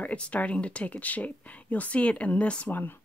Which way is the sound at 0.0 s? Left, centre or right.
Centre.